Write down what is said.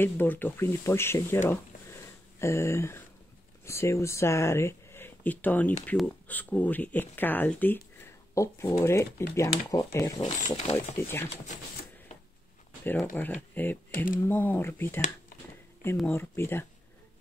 Il bordeaux, quindi poi sceglierò se usare i toni più scuri e caldi oppure il bianco e il rosso, poi vediamo. Però guardate, è morbida, è morbida.